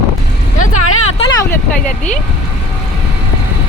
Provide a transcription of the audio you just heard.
या जाळ्या आता लावल्यात काय त्यांनी?